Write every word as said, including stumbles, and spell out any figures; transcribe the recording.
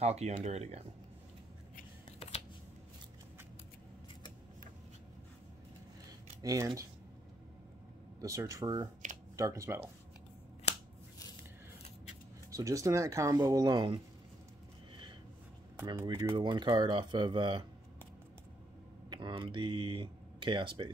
Halki under it again. And the search for Darkness Metal. So just in that combo alone, remember we drew the one card off of uh, um, the Chaos Space.